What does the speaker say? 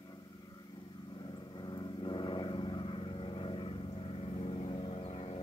(no speech)